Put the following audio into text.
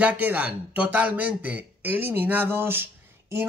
Ya quedan totalmente eliminados y